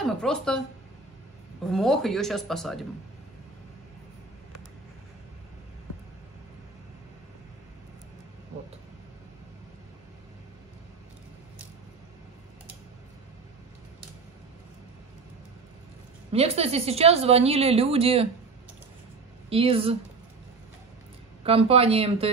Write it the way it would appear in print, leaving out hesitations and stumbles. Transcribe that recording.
Мы просто в мох ее сейчас посадим. Вот. Мне, кстати, сейчас звонили люди из компании МТС.